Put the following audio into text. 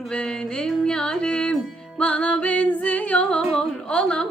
Benim yarim bana benziyor. Olamaz.